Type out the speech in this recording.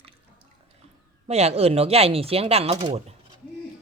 บ่อยากเอิ่นดอกยายนี่เสียงดังเอาโพด